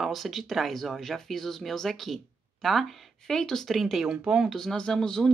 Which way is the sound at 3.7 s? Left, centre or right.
Centre.